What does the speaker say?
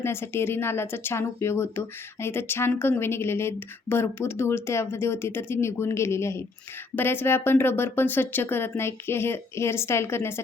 करण्यासाठी रिन आलाचा छान उपयोग होतो. आणि इथं छान कंगवे निघलेले आहेत. भरपूर धूळ त्यामध्ये होती तर ती निघून गेलेली आहे. बऱ्याच वेळा आपण रबर पण स्वच्छ करत नाही की हेअरस्टाईल करण्यासाठी.